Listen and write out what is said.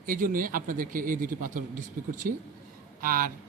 এই জন্যে আপনাদেরকে এই দুটি পাথর ডিসপ্লে করছি। আর